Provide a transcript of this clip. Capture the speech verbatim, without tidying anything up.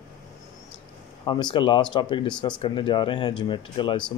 हम इसका last topic discuss करने जा रहे हैं, ज्योमेट्रिकल।